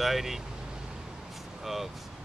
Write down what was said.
Society of